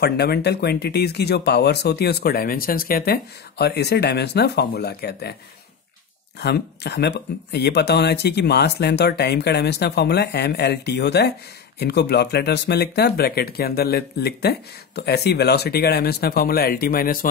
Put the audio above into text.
Fundamental quantities की जो powers होती है उसको डायमेंशंस कहते हैं और इसे डायमेंशनल फॉर्मूला कहते हैं। हमें ये पता होना चाहिए कि मास, लेंथ और टाइम का dimensional formula MLT होता है। इनको ब्लॉक लेटर्स में लिखते हैं और ब्रैकेट के अंदर लिखते हैं। तो ऐसी वेलोसिटी का dimensional formula LT - 1।